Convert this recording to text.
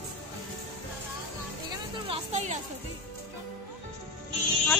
এখানে তো রাস্তাই রাস্তা।